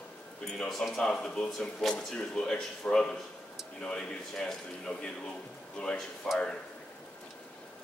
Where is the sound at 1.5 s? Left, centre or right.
Centre.